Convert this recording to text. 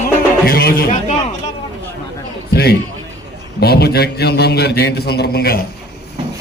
ఈరోజు శ్రీ బాబు జగజ్జీవన్ రామ్ గారి జయంతి సందర్భంగా.